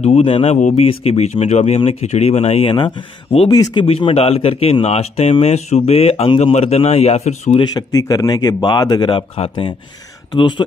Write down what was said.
दूध है ना वो भी इसके बीच में, जो अभी हमने खिचड़ी बनाई है ना वो भी इसके बीच में डाल करके नाश्ते में सुबह अंगमर्दना या फिर सूर्य शक्ति करने के बाद अगर आप खाते हैं तो दोस्तों।